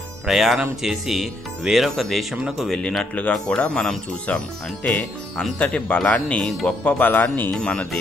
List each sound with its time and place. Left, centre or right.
0.3 s speech: centre
2.8 s speech: centre; by 7.5 s left
7.5 s speech: centre